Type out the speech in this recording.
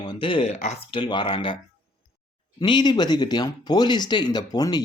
வந்து ஹாஸ்பிட்டல் வராங்க. நீதிபதிகிட்டையும் போலீஸ்கிட்ட இந்த பொண்ணு.